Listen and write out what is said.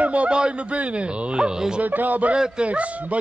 Bij me binnen. Oh ja. Dat is een cabarettekst. Een